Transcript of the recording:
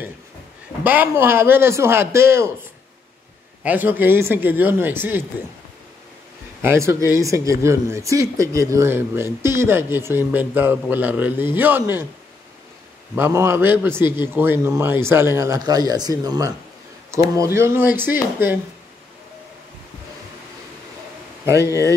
Vamos a ver a esos ateos, a esos que dicen que Dios no existe, a esos que dicen que Dios no existe, que Dios es mentira, que eso es inventado por las religiones. Vamos a ver, pues, si es que cogen nomás y salen a la calle así nomás. Como Dios no existe,